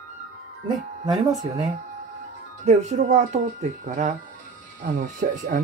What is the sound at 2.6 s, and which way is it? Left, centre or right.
Speech, right.